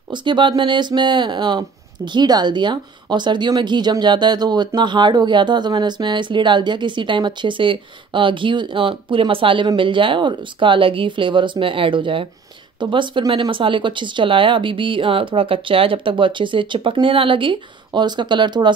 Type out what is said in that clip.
उसके बाद मैंने इसमें घी डाल दिया, और सर्दियों में घी जम जाता है तो वो इतना हार्ड हो गया था, तो मैंने इसमें इसलिए डाल दिया कि इसी टाइम अच्छे से घी पूरे मसाले में मिल जाए और उसका अलग ही फ्लेवर उसमें ऐड हो जाए। तो बस फिर मैंने मसाले को अच्छे से चलाया। अभी भी थोड़ा कच्चा है, जब तक वो अच्छे से चिपकने ना लगे और उसका कलर थोड़ा।